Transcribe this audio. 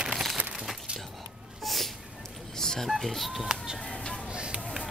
よし、起きたわ。サンペストちゃん。